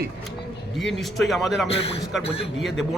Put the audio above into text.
DA নিশ্চয়ই আমাদের পরিষ্কার বলছি, ডিএ দেবো।